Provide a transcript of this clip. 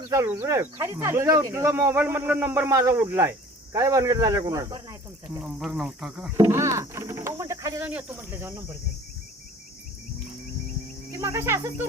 चालू रे. खाली चालू होतं. तुझा मोबाईल मधला नंबर माझा उडलाय. काय भानगड झालं कोणाचा? नंबर नाही तुमचा. नंबर नव्हता का? हा, मग म्हटलं खाली जाऊन येतो, म्हटलं जाऊन नंबर घेऊन. की मग असंच करू.